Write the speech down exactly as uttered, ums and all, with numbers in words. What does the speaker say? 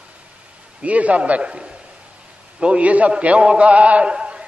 ये सब व्यक्ति, तो ये सब क्यों होता है?